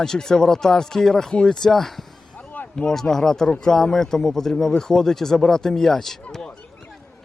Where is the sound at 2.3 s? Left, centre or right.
Left.